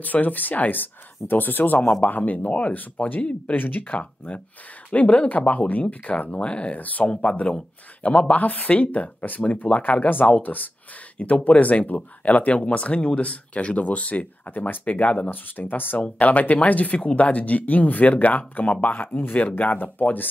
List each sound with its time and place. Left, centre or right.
0.0 s speech: left
2.0 s speech: left
3.8 s speech: left
7.1 s speech: left
8.2 s speech: left
11.1 s speech: left
15.2 s speech: left
16.0 s speech: left